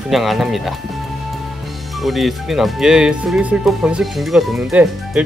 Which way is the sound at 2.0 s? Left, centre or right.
Centre.